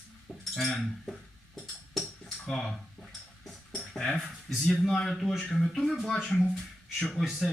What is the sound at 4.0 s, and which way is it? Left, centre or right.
Speech, centre.